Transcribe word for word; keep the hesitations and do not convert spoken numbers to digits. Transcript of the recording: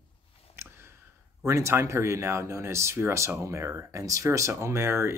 We're in a time period now known as Sefiras HaOmer, and Sefiras HaOmer.